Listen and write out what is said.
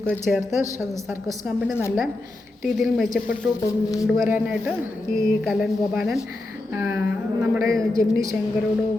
ചേർത്ത് circus company നല്ല രീതിയിൽ മെച്ചപ്പെട്ടു കൊണ്ടുവരാനായിട്ട് ഈ കല്ലൻ ഗോപാലൻ നമ്മുടെ ജെമിനി ശങ്കരോട്.